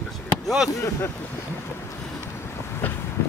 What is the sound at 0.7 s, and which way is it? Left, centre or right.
Speech, left.